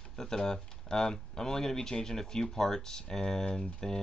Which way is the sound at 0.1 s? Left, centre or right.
Centre.